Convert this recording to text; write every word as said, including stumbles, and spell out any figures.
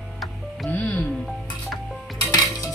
Mm.